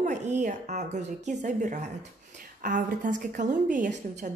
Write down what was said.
и грузовики забирают. А в Британской Колумбии, если у тебя